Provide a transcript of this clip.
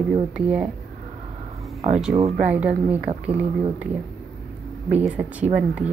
भी होती है और जो ब्राइडल मेकअप के लिए भी होती है, बेस अच्छी बनती है।